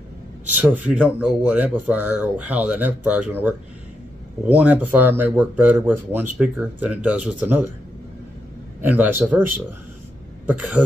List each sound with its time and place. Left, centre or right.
0.6 s speech: centre
8.8 s speech: centre
10.4 s speech: centre